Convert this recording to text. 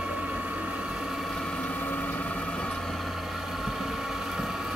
(no speech)